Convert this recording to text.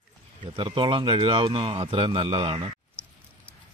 എത്രത്തോളം കഴുകാവുന്നോ അത്രയും നല്ലതാണ്.